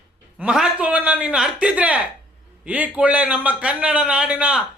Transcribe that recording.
ಮಹತ್ವವನ್ನು ನೀನು ಅರ್ತಿದ್ರೆ ಈ ಕೂಡಲೇ ನಮ್ಮ ಕನ್ನಡ ನಾಡಿನ.